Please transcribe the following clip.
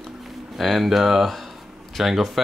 And Jango Fett.